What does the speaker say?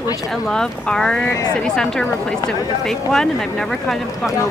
Which I love. Our city center replaced it with a fake one, and I've never kind of gotten